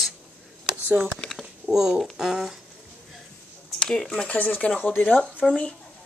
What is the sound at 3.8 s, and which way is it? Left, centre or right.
Speech, centre.